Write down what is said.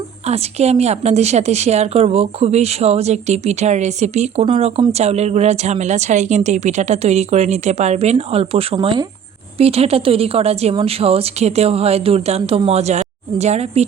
আজকে আমি আপনাদের সাথে শেয়ার করব খুবই সহজ একটি পিঠার রেসিপি। কোনো রকম চাউলের গুঁড়ার ঝামেলা ছাড়াই কিন্তু এই পিঠাটা তৈরি করে নিতে পারবেন অল্প সময়ে। পিঠাটা তৈরি করা যেমন সহজ, খেতেও হয় দুর্দান্ত মজার। যারা